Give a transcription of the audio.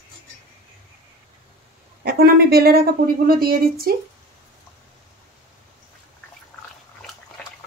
এখন আমি বেলে রাখা পুরিগুলো দিয়ে দিচ্ছি।